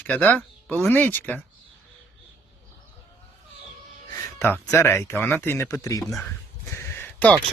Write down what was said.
Да? Полуничка. Так, це рейка, вона тобі не потрібна. Так, що